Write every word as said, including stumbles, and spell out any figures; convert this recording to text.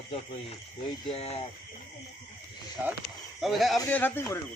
ওই দেখ। আপনি এখান থেকে।